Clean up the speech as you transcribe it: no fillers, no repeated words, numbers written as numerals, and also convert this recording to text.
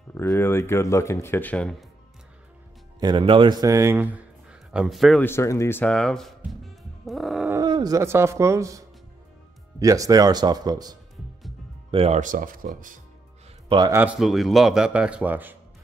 Really good looking kitchen. And another thing, I'm fairly certain these have, is that soft close? Yes, they are soft close. They are soft close. But I absolutely love that backsplash.